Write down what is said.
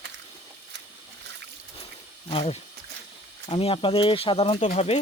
আর আমি আপনাদের সাধারণতভাবে